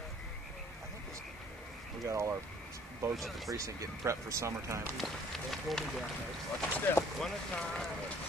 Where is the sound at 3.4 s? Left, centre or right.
Right.